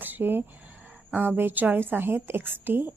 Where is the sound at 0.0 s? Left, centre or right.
Right.